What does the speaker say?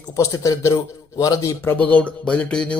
ಉಪಸ್ಥಿತರಿದ್ದರು. ವರದಿ ಪ್ರಭುಗೌಡ್, ಬಯಲು ಟಿವಿ ನ್ಯೂಸ್.